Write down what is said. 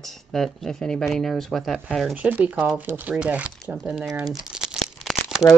That if anybody knows what that pattern should be called, feel free to jump in there and throw